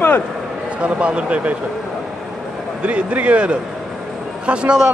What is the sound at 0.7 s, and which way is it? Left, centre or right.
Speech, right.